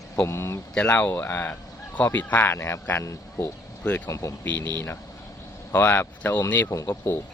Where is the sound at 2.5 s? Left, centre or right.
Left.